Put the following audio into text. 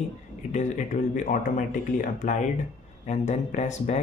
It will be automatically applied, and then press back.